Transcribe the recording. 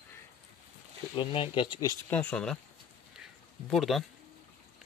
Köklenme gerçekleştikten sonra buradan.